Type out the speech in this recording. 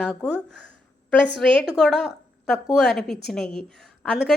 నాకు. Plus rate కూడా తక్కువ అనిపించినాయి. అందుకని.